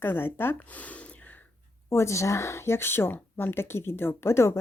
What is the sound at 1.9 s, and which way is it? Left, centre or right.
Speech, left.